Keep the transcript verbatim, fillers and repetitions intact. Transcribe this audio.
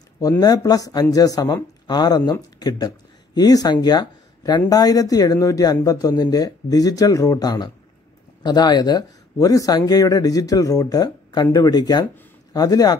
ഒന്ന് പ്ലസ് അഞ്ച് സമം ആറെന്നും കിട്ടും. ഈ സംഖ്യ രണ്ടായിരത്തി എഴുന്നൂറ്റി അൻപത്തൊന്നിന്റെ ഡിജിറ്റൽ റൂട്ടാണ്. അതായത് ഒരു സംഖ്യയുടെ ഡിജിറ്റൽ റൂട്ട് കണ്ടുപിടിക്കാൻ അതിലെ.